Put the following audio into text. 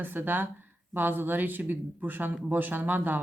Da bazıları için bir boşanma.